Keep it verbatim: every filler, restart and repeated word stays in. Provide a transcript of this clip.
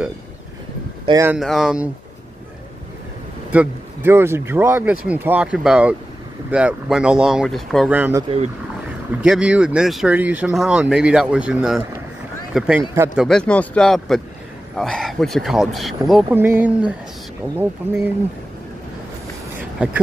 And um, the, there was a drug that's been talked about that went along with this program that they would, would give you, administer to you somehow, and maybe that was in the, the pink Pepto-Bismol stuff, but uh, what's it called? Scopolamine? Scopolamine? I could.